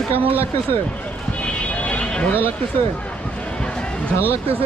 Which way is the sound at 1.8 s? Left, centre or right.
Left.